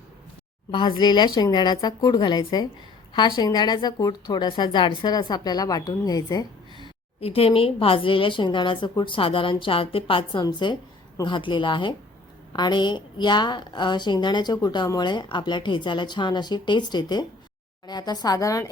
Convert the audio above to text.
भाजलेल्या शेंगदाण्याचा कूट घालायचा आहे. हा शेंगदाण्याचा कूट थोडासा जाडसर असा आपल्याला वाटून घ्यायचा आहे. इथे मी भाजलेल्या शेंगदाण्याचं कूट साधारण 4 ते 5 चमचे घातलेला आहे आणि या शेंगदाण्याच्या कुटामुळे आपल्या ठेचाला छान अशी टेस्ट येते. आणि आता साधारण